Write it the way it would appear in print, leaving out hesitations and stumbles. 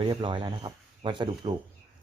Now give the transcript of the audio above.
เรียบร้อยแล้วนะครับ วัสดุปลูก